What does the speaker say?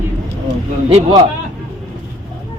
நீ போ.